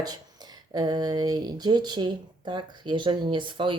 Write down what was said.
Dzieci, tak, jeżeli nie swoich.